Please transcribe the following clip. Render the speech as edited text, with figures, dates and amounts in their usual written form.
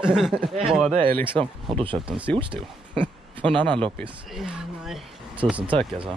Bara det liksom. Har du köpt en solstol? Från en annan loppis? Ja, nej. Tusen tack alltså.